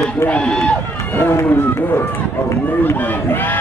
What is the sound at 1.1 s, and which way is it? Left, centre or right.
Speech, left.